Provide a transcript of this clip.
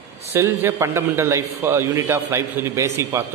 Cell a fundamental life unit of life சொல்லி பேசிக் பார்த்தோம்.